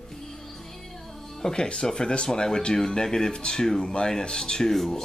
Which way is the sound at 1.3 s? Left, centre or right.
Centre.